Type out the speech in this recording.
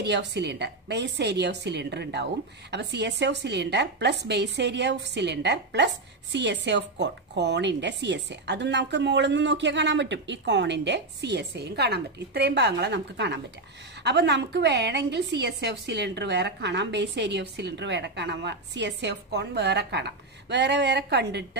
Area of cylinder, base area of cylinder ഉണ്ടാവും. അപ്പൊ CSA of cylinder plus base area of cylinder plus CSA of cone, കോണിന്റെ CSA. അതും നമുക്ക് മുകളിൽ നിന്ന് നോക്കിയാൽ കാണാൻ പറ്റും. ഈ കോണിന്റെ CSAയും കാണാൻ പറ്റും. ഇത്രയും ഭാഗങ്ങളെ നമുക്ക് കാണാൻ പറ്റുക. അപ്പൊ നമുക്ക് വേണമെങ്കിൽ CSA of cylinder വേറെ കാണാം, base area of cylinder വേറെ കാണാം, CSA of cone വേറെ കാണാം. വേറെ വേറെ കണ്ടിട്ട്.